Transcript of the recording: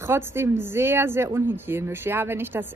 Trotzdem sehr, sehr unhygienisch. Ja, wenn ich das